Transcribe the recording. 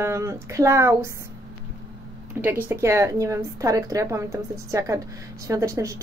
Klaus, czy jakieś takie, nie wiem, stare, które ja pamiętam z dzieciaka, świąteczne.